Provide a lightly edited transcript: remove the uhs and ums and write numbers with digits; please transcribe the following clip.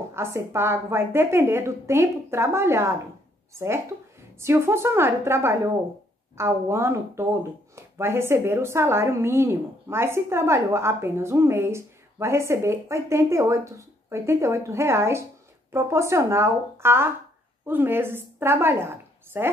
A ser pago vai depender do tempo trabalhado, certo? Se o funcionário trabalhou ao ano todo, vai receber o salário mínimo, mas se trabalhou apenas um mês, vai receber R$ 88 proporcional a os meses trabalhados, certo?